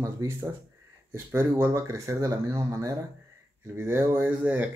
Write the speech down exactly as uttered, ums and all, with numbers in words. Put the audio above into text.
Vistas. Espero y vuelva a crecer de la misma manera. El video es de